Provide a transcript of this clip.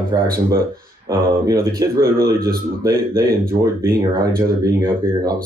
Practicing, but the kids really, really just they enjoyed being around each other, being up here, and obviously.